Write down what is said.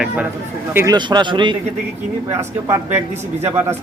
একবারে। এগুলো সরাসরি দেখে দেখে কিনি। আজকে পাট ব্যাগ দিছি, ভিজা পাট।